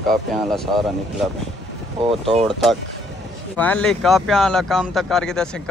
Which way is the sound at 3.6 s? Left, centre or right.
Centre.